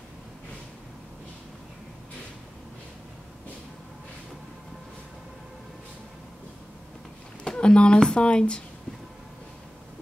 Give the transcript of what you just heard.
Another side.